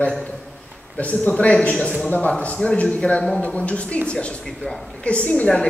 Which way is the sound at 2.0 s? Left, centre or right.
Left.